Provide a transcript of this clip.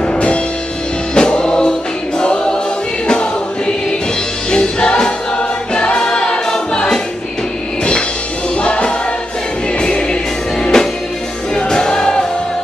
Holy, holy, holy is the Lord God Almighty, who was and is and is to come.